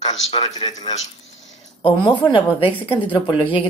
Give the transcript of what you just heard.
Καλησπέρα, κυρία Κινέζου. Ομόφωνα αποδέχθηκαν την τροπολογία για.